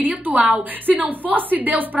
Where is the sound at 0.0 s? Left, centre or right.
Right.